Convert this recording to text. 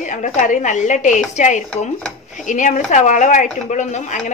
നമ്മുടെ കറി നല്ല ടേസ്റ്റ് ആയിരിക്കും. ഇനി നമ്മൾ സവാള വഴറ്റുമ്പോഴൊന്നും അങ്ങനെ